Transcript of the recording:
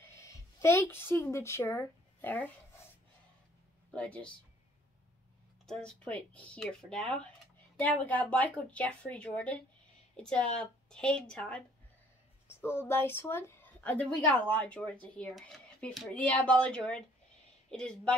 Fake signature there. I just put it here for now. Now we got Michael Jeffrey Jordan. It's a hang time. It's a little nice one. And then we got a lot of Jordans in here. Yeah, Michael Jordan. It is.